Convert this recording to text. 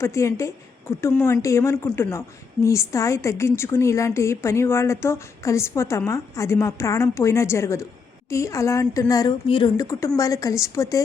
అంటే కుటుంబం అంటే ఏమనుకుంటున్నావు? నీ స్థాయి తగ్గించుకుని ఇలాంటి పని వాళ్లతో కలిసిపోతామా? అది మా ప్రాణం పోయినా జరగదు. అలా అంటున్నారు? మీ రెండు కుటుంబాలు కలిసిపోతే?